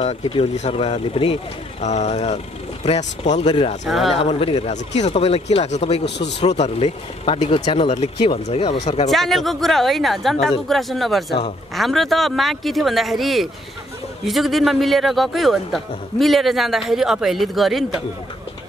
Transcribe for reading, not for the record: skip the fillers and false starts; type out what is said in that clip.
KP ओली शर्माले पनि प्रयास पहल गरिरहेछ, उहाँले आह्वान पनि गरिरहेछ। के छ तपाईँलाई के लाग्छ, तपाईँको स्रोतहरूले, पार्टीको च्यानलहरूले के भन्छ क्या अब सरकार? च्यानलको कुरा होइन, जनताको कुरा सुन्नुपर्छ। हाम्रो त माग के थियो भन्दाखेरि हिजोको दिनमा मिलेर गएकै हो नि त, मिलेर जाँदाखेरि अपहेलित गर्यो नि त।